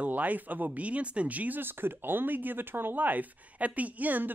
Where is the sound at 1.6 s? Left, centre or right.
Right.